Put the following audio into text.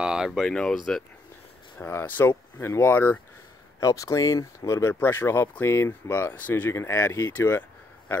Everybody knows that soap and water helps clean. A little bit of pressure will help clean, but as soon as you can add heat to it, that